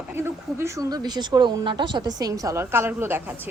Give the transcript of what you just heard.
কিন্তু খুবই সুন্দর, বিশেষ করে ওড়নাটার সাথে সেম সালোয়ার। কালারগুলো দেখাচ্ছি।